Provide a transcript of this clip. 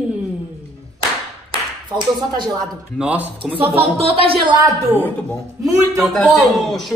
Faltou só tá gelado. Nossa, ficou muito bom. Só faltou tá gelado. Muito bom. Muito bom.